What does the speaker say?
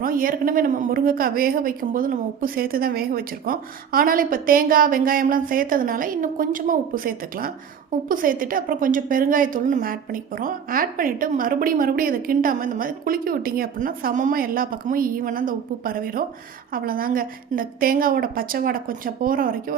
ஏற்கனவே நம்ம முருங்கைக்காய் வேக வைக்கும்போது நம்ம உப்பு சேர்த்து தான் வேக வச்சுருக்கோம். ஆனாலும் இப்போ தேங்காய் வெங்காயம்லாம் சேர்த்ததுனால இன்னும் கொஞ்சமாக உப்பு சேர்த்துக்கலாம். உப்பு சேர்த்துட்டு அப்புறம் கொஞ்சம் பெருங்காயத்தூள் நம்ம ஆட் பண்ணிக்க போகிறோம். ஆட் பண்ணிவிட்டு மறுபடியும் மறுபடியும் இதை கிண்டாமல் இந்த மாதிரி குலுக்கி விட்டிங்க அப்படின்னா சமமாக எல்லா பக்கமும் ஈவனாக அந்த உப்பு பரவிடும். அவ்வளோதாங்க. இந்த தேங்காவோட பச்சை வாடை கொஞ்சம் போகிற வரைக்கும்.